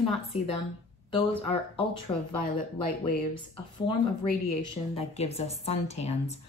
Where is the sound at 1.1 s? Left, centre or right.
Centre.